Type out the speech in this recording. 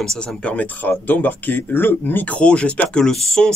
Comme ça, ça me permettra d'embarquer le micro. J'espère que le son